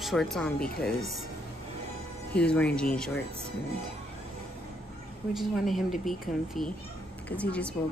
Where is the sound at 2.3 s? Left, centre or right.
Centre.